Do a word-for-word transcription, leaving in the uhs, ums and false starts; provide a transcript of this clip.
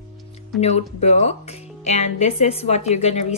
notebook, and this is what you're gonna